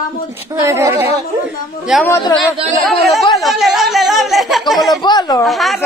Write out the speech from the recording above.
Ya vamos otro, como los bolos. Doble, doble, doble. Como los bolos. Ajá.